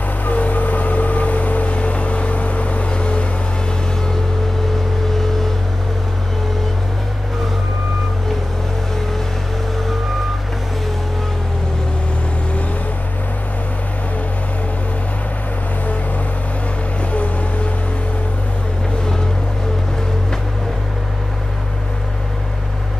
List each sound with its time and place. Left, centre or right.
0.2 s vehicle: left